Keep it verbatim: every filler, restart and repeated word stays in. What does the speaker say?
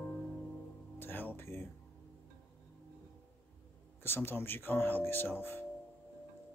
to help you. 'Cause sometimes you can't help yourself.